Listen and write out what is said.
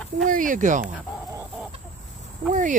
Where are you going? Where are you